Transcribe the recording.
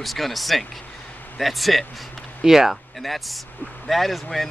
Was gonna sink. That's it. Yeah. And that is when